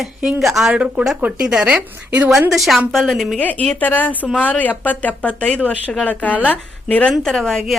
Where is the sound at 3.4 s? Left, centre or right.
Left.